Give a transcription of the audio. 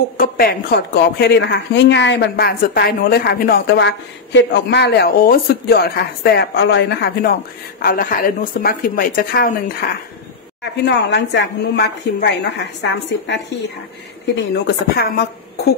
ลุกกับแป้งทอดกรอบแค่นี้นะคะ ง่ายๆ บ้านๆ สไตล์หนูเลยค่ะพี่น้อง แต่ว่าเฮ็ดออกมาแล้ว โอ้ สุดยอดค่ะ แซ่บอร่อยนะคะพี่น้อง เอาละค่ะ เดี๋ยวหนูสิหมักถิ่มไว้จักคราวหนึ่งค่ะ พี่น้อง หลังจากหนูหมักถิ่มไว้เนาะค่ะ 30 นาทีค่ะ ทีนี้หนูก็สิพามาคลุก